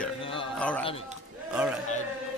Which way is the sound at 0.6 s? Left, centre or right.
Centre.